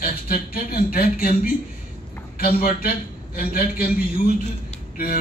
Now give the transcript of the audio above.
Extracted and that can be converted and that can be used.